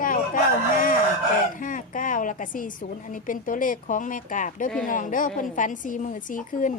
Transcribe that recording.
995 859 แล้วก็40 อันนี้เป็นตัวเลขของแม่กาบเด้อพี่น้องเด้อเพิ่นฝัน4 มื้อ4 คืน